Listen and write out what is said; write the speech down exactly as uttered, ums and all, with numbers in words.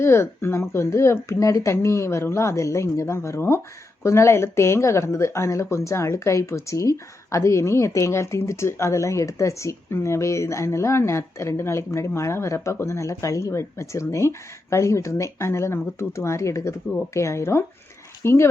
நமக்கு வந்து பின்னாடி தண்ணி வரும்ல, அதெல்லாம் இங்கே தான் வரும். கொஞ்ச நாளாக எல்லாம் தேங்காய் கிடந்தது, அதனால் கொஞ்சம் அழுக்காகி போச்சு. அது இனி தேங்காய் தீந்துட்டு அதெல்லாம் எடுத்தாச்சு. அதனால் நான் ரெண்டு நாளைக்கு முன்னாடி மழை வரப்போ கொஞ்சம் நல்லா கழுகி வ வச்சுருந்தேன், கழுகி விட்டுருந்தேன். அதனால் நமக்கு தூத்து வாரி எடுக்கிறதுக்கு ஓகே ஆயிரும். இங்கே.